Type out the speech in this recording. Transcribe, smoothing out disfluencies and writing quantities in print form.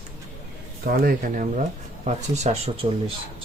তাহলে এখানে আমরা পাচ্ছি 440।